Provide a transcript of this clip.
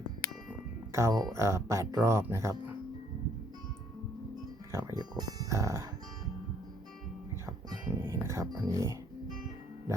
9 8 รอบนะครับ ครับอายุครบ ครับนี่นะครับอันนี้